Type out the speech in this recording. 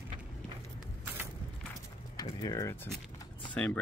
Right here, it's the same brand.